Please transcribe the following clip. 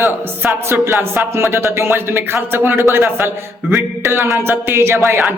7 सुटला आणि 7 मध्ये होता तो म्हणजे तुम्ही खालचं कोणी बघत असाल विठ्ठल नानांचा तेजाबाई आणि.